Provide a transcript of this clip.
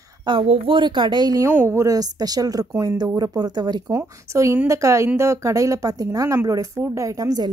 ஒவ்வொரு கடையிலையும் ஒவ்வொரு ஸ்பெஷல் இருக்கும் இந்த ஊரை பொறுத்த வரைக்கும். ஸோ இந்த கடையில் பார்த்திங்கன்னா நம்மளுடைய ஃபுட் ஐட்டம்ஸ்.